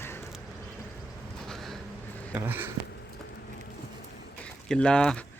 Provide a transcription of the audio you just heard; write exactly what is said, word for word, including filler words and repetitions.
किल्ला.